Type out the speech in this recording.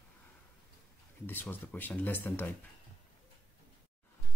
This was the question, less than type.